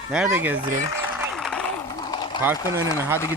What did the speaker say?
Nerede gezdirelim? Parkın önüne hadi gidelim.